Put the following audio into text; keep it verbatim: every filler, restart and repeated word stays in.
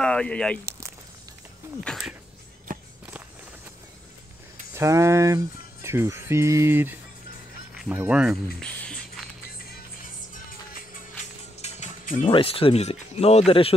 Ay, ay, ay. Time to feed my worms. And no rights to the music. No derecho.